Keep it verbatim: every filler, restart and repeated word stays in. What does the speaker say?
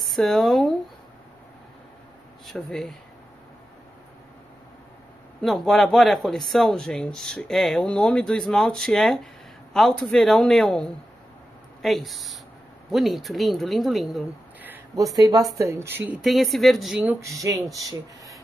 Deixa eu ver. Não, Bora Bora é a coleção, gente. É, o nome do esmalte é Alto Verão Neon. É isso. Bonito, lindo, lindo, lindo. Gostei bastante. E tem esse verdinho, gente.